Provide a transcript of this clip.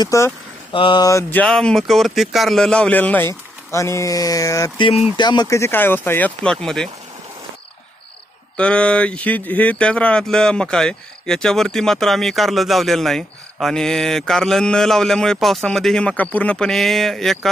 इथं ज्या मकावरती कारलं लावलेलं नाही आणि त्या मक्याची काय अवस्था आहे याच प्लॉटमध्ये. तर हे त्याच रानातलं मका आहे, याच्यावरती मात्र आम्ही कारलं लावलेलं नाही आणि कारलं न लावल्यामुळे पावसामध्ये ही मका पूर्णपणे एका.